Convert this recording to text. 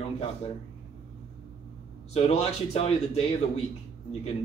Own calculator. So it'll actually tell you the day of the week, and you can